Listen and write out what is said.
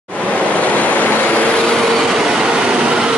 (no speech)